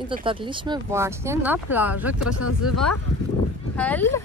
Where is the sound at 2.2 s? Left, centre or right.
Left.